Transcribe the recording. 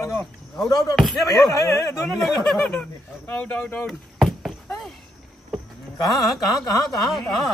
Out out out. ये भैया, दोनों लोग out out out. कहाँ कहाँ कहाँ कहाँ कहाँ?